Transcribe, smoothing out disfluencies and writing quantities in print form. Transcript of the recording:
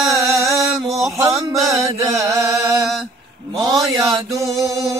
Muhammede, moja duša.